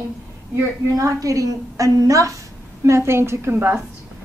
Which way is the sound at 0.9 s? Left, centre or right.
Right.